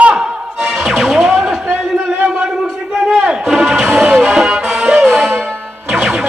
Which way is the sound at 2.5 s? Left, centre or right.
Centre.